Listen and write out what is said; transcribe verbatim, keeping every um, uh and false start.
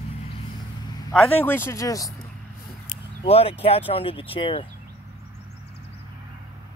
I think we should just let it catch onto the chair.